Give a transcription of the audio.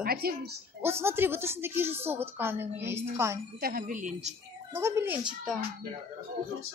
А те Вот смотри, вот точно такие же совы ткани у меня есть, ткань. Это гобеленчик. Ну, гобеленчик, да.